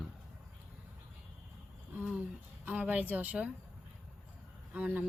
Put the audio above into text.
আমার বাড়ি যশোর। আমার নাম।